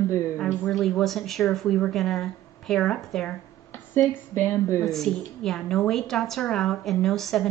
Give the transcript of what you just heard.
I really wasn't sure if we were going to pair up there. 6 bamboos. Let's see. Yeah, no 8 dots are out and no 7